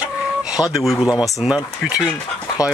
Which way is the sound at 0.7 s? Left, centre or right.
Centre.